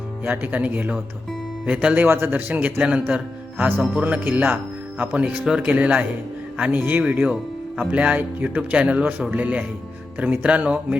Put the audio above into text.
या ठिकाणी गेलो होतो. वेतालदेवाचं दर्शन घेतल्यानंतर हा संपूर्ण किल्ला आपण एक्सप्लोअर केलेला आहे आणि ही व्हिडिओ आपल्या यूट्यूब चॅनलवर सोडलेली आहे. तर मित्रांनो, मी